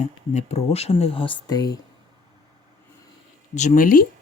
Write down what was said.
Непрошених гостей. Джмелі.